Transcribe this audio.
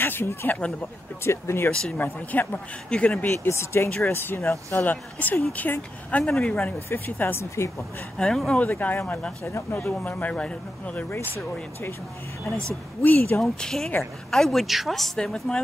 Katherine, you can't run the New York City Marathon. You can't run. You're going to be, it's dangerous, you know. Blah, blah. I said, are you kidding? I'm going to be running with 50,000 people. And I don't know the guy on my left. I don't know the woman on my right. I don't know their race, their orientation. And I said, we don't care. I would trust them with my